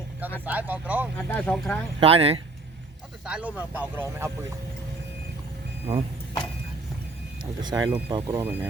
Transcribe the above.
ก็เป็นสายเป่ากรอง อัดได้สองครั้ง สายไหน เอาแต่สายลมมาเป่ากรองไม่เอาปืน อ๋อ เอาแต่สายลมเป่ากรองแบบไหน